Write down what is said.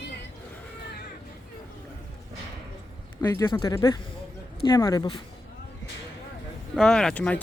No i gdzie są te ryby? Nie ma rybów. Dobra, trzymajcie.